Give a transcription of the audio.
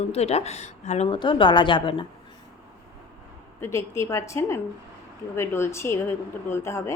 কিন্তু এটা ভালো মতো ডলা যাবে না। তো দেখতেই পাচ্ছেন আমি কীভাবে ডলছি, এইভাবে কিন্তু ডলতে হবে।